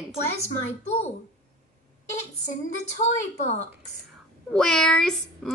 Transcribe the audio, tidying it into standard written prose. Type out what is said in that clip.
Where's my ball? It's in the toy box. Where's